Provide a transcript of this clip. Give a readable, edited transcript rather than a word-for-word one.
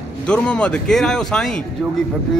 در محمد. ڪير آهيو سائين؟ جوڳي فقير.